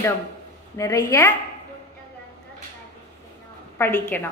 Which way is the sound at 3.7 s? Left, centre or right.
Centre.